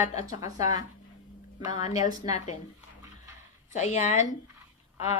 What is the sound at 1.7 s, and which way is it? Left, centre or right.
Speech, left.